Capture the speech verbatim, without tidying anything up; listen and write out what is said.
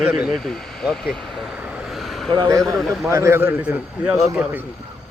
Native. Okay. But our Maharashtra citizen. He also Okay. Maharashtra.